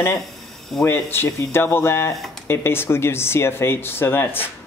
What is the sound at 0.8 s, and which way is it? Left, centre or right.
Speech, left.